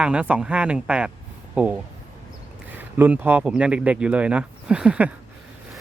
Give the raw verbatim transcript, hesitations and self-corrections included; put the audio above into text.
นะสองห้าหนึ่งแปดโอ้ รุ่นพ่อผมยังเด็กๆอยู่เลยนะ